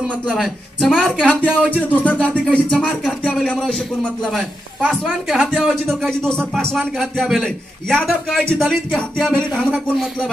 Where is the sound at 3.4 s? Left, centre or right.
Centre.